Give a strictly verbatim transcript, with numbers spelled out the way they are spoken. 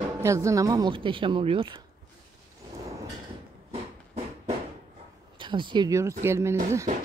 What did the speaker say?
Yazın ama muhteşem oluyor. Tavsiye ediyoruz gelmenizi.